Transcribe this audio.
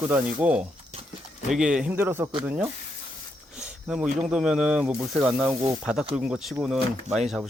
다니고 되게 힘들었었거든요. 근데 뭐 이 정도면은 뭐 물색 안 나오고 바닥 긁은 거 치고는 많이 잡으.